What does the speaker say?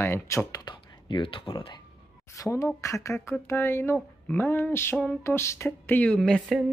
円ちょっとというところで、その価格帯のマンションとしてっていう目線。